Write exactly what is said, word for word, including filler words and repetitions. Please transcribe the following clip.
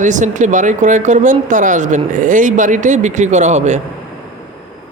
Recently বাড়ি ক্রয় করবেন তারা আসবেন, এই বাড়িটাই বিক্রি করা হবে।